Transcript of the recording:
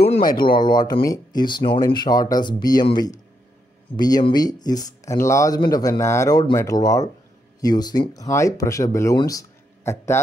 Balloon mitral valvotomy is known in short as BMV. BMV is enlargement of a narrowed mitral valve using high pressure balloons attached